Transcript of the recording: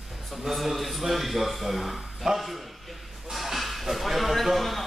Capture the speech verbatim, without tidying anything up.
На, на, смотри, оставили. Так же? Так, я тогда...